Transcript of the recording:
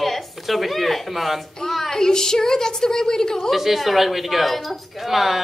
It's over here. Come on. Are you sure that's the right way to go? This is the right way to go. Fine, let's go. Come on.